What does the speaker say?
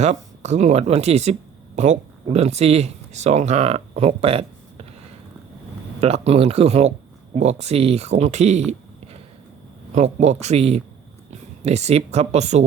ครับ คืองวดวันที่ 16 เดือน 4 2568 หลักหมื่นคือ 6 บวก 4 คงที่ 6 บวก 4 ได้ 10 ครับเอา